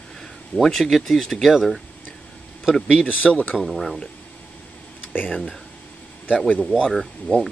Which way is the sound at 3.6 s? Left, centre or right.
Centre.